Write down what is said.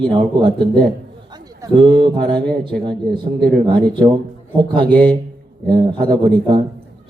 나올 것 같은데 그 바람에 제가 이제 성대를 많이 좀 혹하게 하다 보니까.